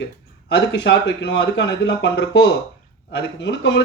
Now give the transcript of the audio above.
அதுக்கு ஷார்ட் வைக்கணும், அதுக்கான இதெல்லாம் பண்ணுறப்போ அதுக்கு முழுக்க முழுக்க.